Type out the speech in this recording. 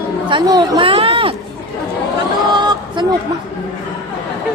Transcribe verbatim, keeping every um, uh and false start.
สนุกมาก สนุก สนุกมาก